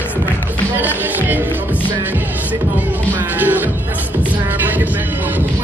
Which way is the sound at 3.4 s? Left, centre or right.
Right.